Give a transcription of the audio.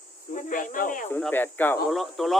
เพิ่นให้มาแล้ว 089 ตัว